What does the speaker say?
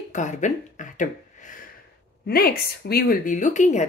Carbon atom. Next, we will be looking at